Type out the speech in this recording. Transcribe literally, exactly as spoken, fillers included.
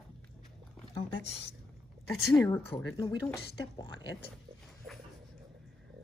Oh, that's, that's an error code. No, we don't step on it.